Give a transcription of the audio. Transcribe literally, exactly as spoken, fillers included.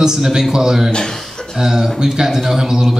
Listen to Ben Kweller, and uh, we've gotten to know him a little bit.